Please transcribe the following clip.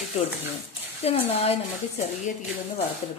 ഇട്ട് കൊടുത്തിട്ടുണ്ട്. ഇത് നന്നായി നമുക്ക് ചെറിയ തീയിലൊന്ന് വറുത്തെടുക്കണം.